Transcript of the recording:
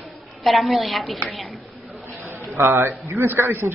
But I'm really happy for him. You and Scotty seem